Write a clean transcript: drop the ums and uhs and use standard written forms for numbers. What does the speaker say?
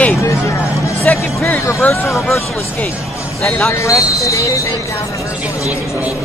Second period, reversal, reversal, escape. Is that not correct? Escape, takedown, reversal, escape.